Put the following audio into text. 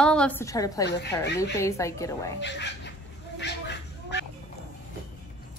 Ella loves to try to play with her. Lupe's like, get away.